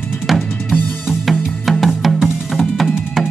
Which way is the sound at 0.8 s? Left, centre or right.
Left.